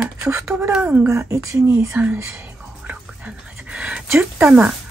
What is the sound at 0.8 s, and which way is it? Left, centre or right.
Speech, right.